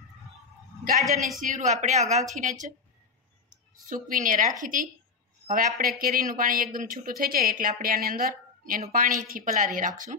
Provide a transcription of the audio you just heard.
ગાજરની શીરું આપણે અગાઉથી જ સૂકવીને રાખી હતી. હવે આપણે કેરીનું પાણી એકદમ છૂટું થઈ જાય એટલે આપણે આની અંદર એનું પાણીથી પલાળી રાખશું.